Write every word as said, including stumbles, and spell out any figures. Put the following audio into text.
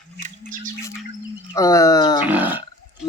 અ,